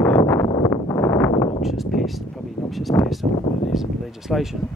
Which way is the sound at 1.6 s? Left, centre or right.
Centre.